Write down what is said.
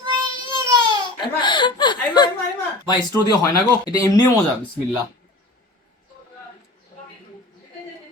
ভাই, স্ট্র দিয়ে হয় না গো, এটা এমনিও মজা। বিসমিল্লাহ।